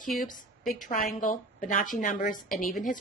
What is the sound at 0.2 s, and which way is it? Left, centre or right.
A woman's voice, left.